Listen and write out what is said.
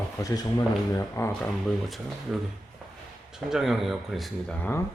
거실 정말 넓네요. 아, 아까 안 보인 것처럼 여기 천장형 에어컨 있습니다.